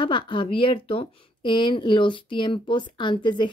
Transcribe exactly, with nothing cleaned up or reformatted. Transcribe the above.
Abierto en los tiempos antes de.